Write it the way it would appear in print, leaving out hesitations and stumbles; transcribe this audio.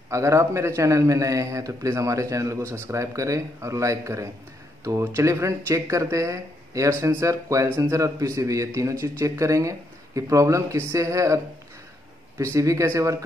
अगर आप मेरे चैनल में नए हैं तो प्लीज़ हमारे चैनल को सब्सक्राइब करें और लाइक करें। तो चलिए फ्रेंड चेक करते हैं air sensor, coil sensor और पीसीबी, ये तीनों चीज़ चेक करेंगे कि प्रॉब्लम किससे है और पीसीबी कैसे वर्क।